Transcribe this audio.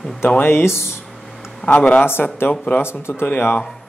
Então é isso. Abraço e até o próximo tutorial.